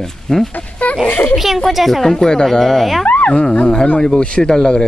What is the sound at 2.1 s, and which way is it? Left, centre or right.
Speech, centre.